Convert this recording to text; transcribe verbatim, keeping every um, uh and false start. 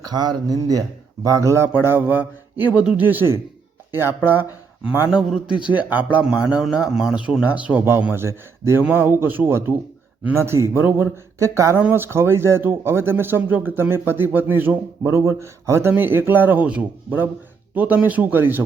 ખાર, નિંદ્યા, ભાગલા પડાવવા, એ બધું જે છે એ આપણા માનવ વૃત્તિ છે, આપણા માનવના માણસોના સ્વભાવમાં છે. દેવમાં આવું કશું હોતું નથી, બરાબર? કે કારણવશ ખવાઈ જાય તો હવે તમે સમજો કે તમે પતિ પત્ની છો, બરાબર? હવે તમે એકલા રહો છો, બરાબર? તો તમે શું કરી શકો?